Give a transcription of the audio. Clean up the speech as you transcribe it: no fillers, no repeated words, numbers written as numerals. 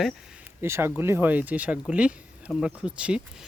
এই শাকগুলি হয়, যে শাকগুলি আমরা খুঁজছি।